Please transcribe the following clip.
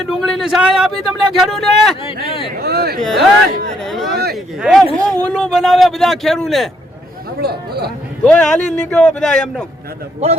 ડુંગળીની સહાય આપી તમને ખેડૂને? હે? તો હું ઓલું બનાવે બધા ખેડૂને, તોય હાલી નીકળ્યો બધા એમનો.